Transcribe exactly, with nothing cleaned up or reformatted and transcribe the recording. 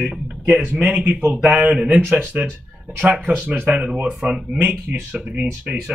Get as many people down and interested, attract customers down to the waterfront, make use of the green space.